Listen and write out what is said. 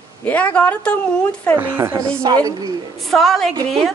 E agora estou muito feliz, feliz Só mesmo. Alegria. Só alegria.